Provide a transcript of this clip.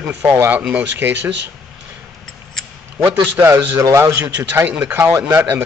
Fall out in most cases. What this does is it allows you to tighten the collet nut and the